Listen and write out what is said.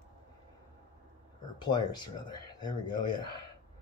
Or pliers, rather. There we go, yeah.